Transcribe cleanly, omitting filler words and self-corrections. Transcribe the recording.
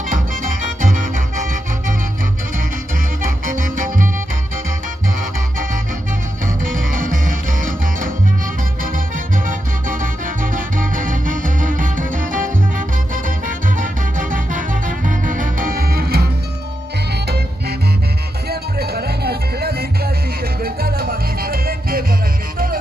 Siempre jaranas clásicas interpretadas magistralmente para que todos.